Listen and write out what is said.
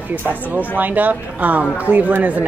A few festivals lined up. Cleveland is an